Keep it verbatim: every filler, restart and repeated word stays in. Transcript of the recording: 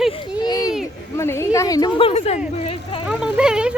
কি মানে এই কাহিনী মনে থাকবে। আমাদের।